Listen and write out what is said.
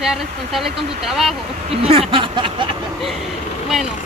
Sea responsable con su trabajo. Bueno.